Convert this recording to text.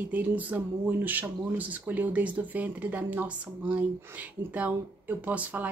Ele nos amou e nos chamou, nos escolheu desde o ventre da nossa mãe. Então, eu posso falar.